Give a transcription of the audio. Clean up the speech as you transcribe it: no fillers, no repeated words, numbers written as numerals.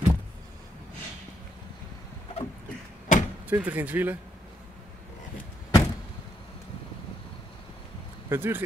20 inch wielen. Bent u